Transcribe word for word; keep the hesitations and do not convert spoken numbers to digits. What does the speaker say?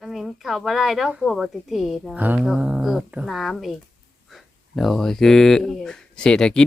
อันนี้มันเข้าบ่ได้ดอกครัวบ่ติทีนะ อ่า เขาเอิบน้ำอีก โดยคือ เศรษฐกิจ.